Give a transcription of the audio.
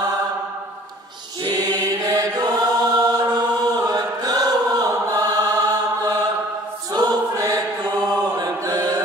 Și de dorul tău, o mamă, sufletul.